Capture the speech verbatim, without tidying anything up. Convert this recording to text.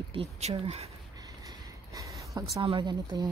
Picture. Pag summer, ganito yung